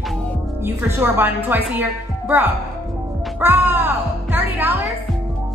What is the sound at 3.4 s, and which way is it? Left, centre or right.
A woman's voice, centre.